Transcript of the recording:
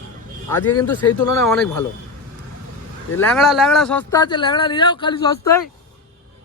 আজকে কিন্তু সেই তুলনায় অনেক ভালো। এই ল্যাংড়া ল্যাংড়া সস্তা আছে, ল্যাংড়া নিয়ে যাও খালি সস্তায়।